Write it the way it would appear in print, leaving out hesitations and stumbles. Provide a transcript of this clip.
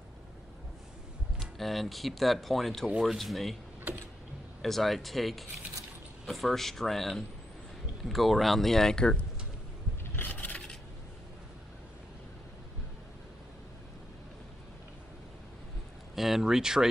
And keep that pointed towards me as I take the first strand and go around the anchor. And retrace.